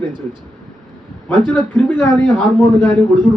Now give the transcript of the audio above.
నుంచి వచ్చింది. మధ్యలో క్రిమి కానీ హార్మోన్ కానీ ఒడిదుడుకు.